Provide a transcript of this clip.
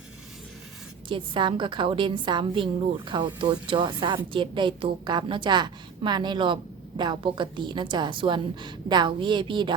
73กับเขาเด่น3วิ่งลูดเขาตัวเจาะ37ได้ตัวกลับเนาะจ้ามาในรอบดาวปกติเนาะจ้าส่วนดาว VIP ดาว